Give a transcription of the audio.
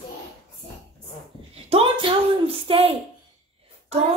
Don't tell him stay. Don't.